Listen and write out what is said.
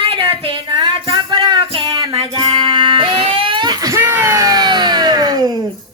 ડોશીનો છોકરો કેમ જાય? એ હે.